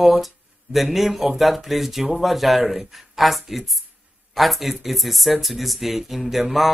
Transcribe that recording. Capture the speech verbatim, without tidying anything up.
The name of that place Jehovah Jireh, as it as it, it is said to this day, in the mount.